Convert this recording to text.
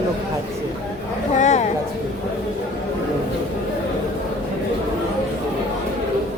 লোক খাচ্ছে। হ্যাঁ। আজকে।